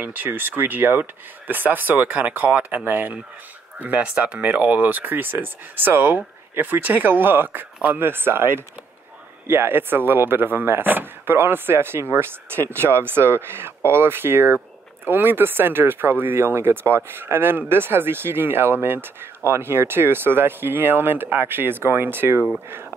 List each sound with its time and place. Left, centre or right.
0.0 s speech: right